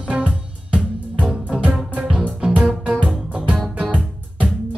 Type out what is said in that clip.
(no speech)